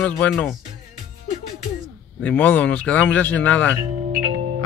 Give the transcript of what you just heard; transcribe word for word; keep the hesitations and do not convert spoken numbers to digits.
No es bueno. Ni modo, nos quedamos ya sin nada.